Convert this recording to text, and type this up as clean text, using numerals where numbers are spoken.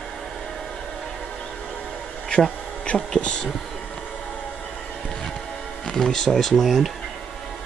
Tractus. Nice size land.